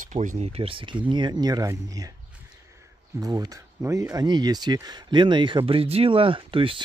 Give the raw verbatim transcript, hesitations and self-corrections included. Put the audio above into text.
Поздние персики, не, не ранние. Вот. Но и они есть. И Лена их обредила, то есть.